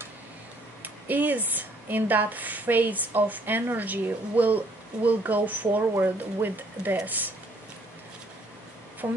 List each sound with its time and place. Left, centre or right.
0.8 s a woman's voice: right
9.0 s speech: right